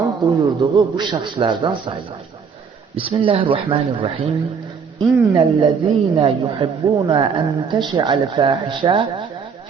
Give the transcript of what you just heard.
Buyurduğu bu şəxslərdən sayılır. Bismillahirrahmanirrahim. İnnellezîne yuhibbûne en teşi'el fâhişə.